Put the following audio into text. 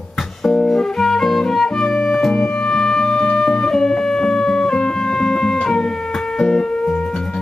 (no speech)